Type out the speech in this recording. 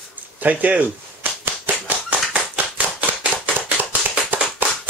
Thank you.